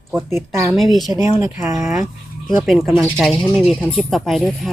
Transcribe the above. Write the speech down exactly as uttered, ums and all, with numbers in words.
กดติดตามแม่วี Channel นะคะ เพื่อเป็นกำลังใจให้แม่วีทำคลิปต่อไปด้วยค่ะ